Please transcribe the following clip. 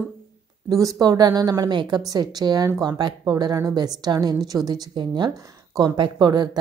Loose പൗഡറാണോ നമ്മൾ makeup set ചെയ്യാൻ compact പൗഡറാണോ ബെസ്റ്റാണോ എന്ന് ചോദിച്ചു കഴിഞ്ഞാൽ കോമ്പാക്ട് പൗഡർ.